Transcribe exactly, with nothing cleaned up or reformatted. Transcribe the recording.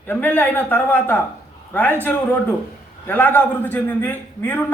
MLA అయిన తర్వాత రాయల చెరువు రోడ్డు ఎలాగ అభివృద్ధి చెందింది? మీరున్న.